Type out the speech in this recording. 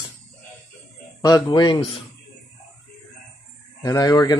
Bug wings. And I organize.